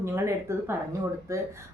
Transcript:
കുഞ്ഞുങ്ങളുടെ അടുത്തത് പറഞ്ഞു കൊടുത്ത്.